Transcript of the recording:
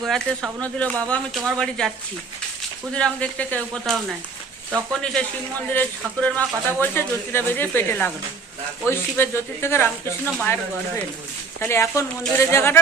গয়াতে স্বপ্ন দিল, বাবা আমি তোমার বাড়ি যাচ্ছি। ক্ষুদিরাম দেখতে কেউ কোথাও নাই। তখনই সে শিব মন্দিরের ঠাকুরের মা কথা বলছে, জ্যোতিটা বেরিয়ে পেটে লাগলো। ওই শিবের জ্যোতি থেকে রামকৃষ্ণ মায়ের গর্ভে এলো। তাহলে এখন মন্দিরের জায়গাটা।